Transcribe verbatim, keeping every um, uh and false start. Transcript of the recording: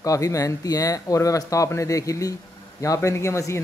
काफ़ी मेहनती हैं और व्यवस्था आपने देख ही ली। यहाँ पे इनकी मशीन।